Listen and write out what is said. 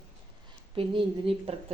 പിന്നെ ഇതിനിപ്പുറത്ത്.